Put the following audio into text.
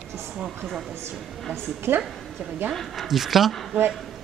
Qui seront en présentation. Là, c'est Klein qui regarde. Yves Klein? Ouais.